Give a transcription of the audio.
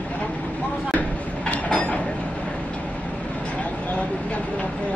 (no speech)